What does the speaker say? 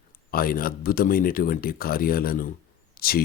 ఆయన అద్భుతమైనటువంటి కార్యాలను.